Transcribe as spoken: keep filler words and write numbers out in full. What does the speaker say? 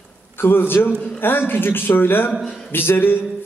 Kıvılcım, en küçük söylem bizleri